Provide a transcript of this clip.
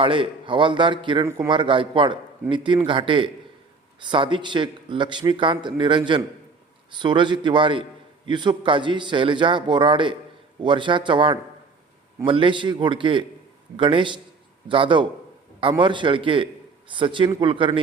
Kale, Havaldar Kiran Kumar Gaikwad, Nitin Ghate, Sadiq Shaikh, Laxmikant Niranjan, Suraj Tiwari, Yusuf Qazi, Shailaja Borade, Varsha Chavan, मल्लेशी Ghodke, Ganesh Jadhav, Amar Shelke, Sachin Kulkarni.